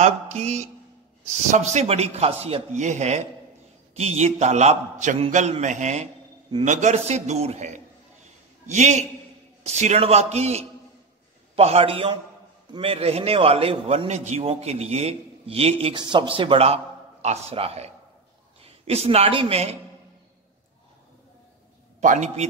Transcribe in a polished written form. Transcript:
तालाब की सबसे बड़ी खासियत यह है कि ये तालाब जंगल में है, नगर से दूर है। ये सिरणवा की पहाड़ियों में रहने वाले वन्य जीवों के लिए ये एक सबसे बड़ा आसरा है। इस नाड़ी में पानी पीते।